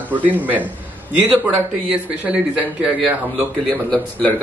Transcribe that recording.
Protein man. ये जो product है ये स्पेशली डिजाइन किया गया हम लोग के लिए, मतलब लड़का।